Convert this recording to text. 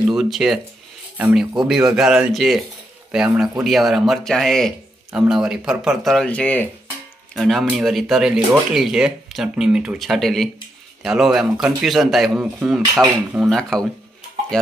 દૂધ છે, હમણાં કોબી વઘારેલ છે, પછી હમણાં કુરિયાવાળા મરચાં છે, હમણાં વળી ફરફર તરલ છે, અને આમણી વળી તરેલી રોટલી છે, ચટણી મીઠું છાંટેલી. ચાલો હવે આમાં કન્ફ્યુઝન થાય, હું ખાવું હું ના ખાવું.